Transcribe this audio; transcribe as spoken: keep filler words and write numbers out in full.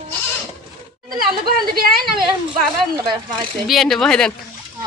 বিয়ানটা বহাই দেন।